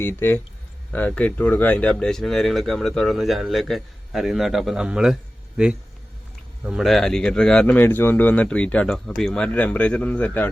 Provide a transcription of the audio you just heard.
തീറ്റ ഒക്കെ ഇട്ട് കൊടുക്കുക. അതിന്റെ അപ്ഡേഷനും കാര്യങ്ങളൊക്കെ നമ്മൾ തുടർന്ന് ചാനലിലൊക്കെ അറിയുന്ന കേട്ടോ. അപ്പോൾ നമ്മൾ ഇത് നമ്മുടെ അലിഗേറ്റർകാരന് മേടിച്ചു കൊണ്ടുവന്ന ട്രീറ്റ് ആട്ടോ. അപ്പോൾ ഇവന്മാരുടെ ടെമ്പറേച്ചർ ഒന്ന് സെറ്റ്.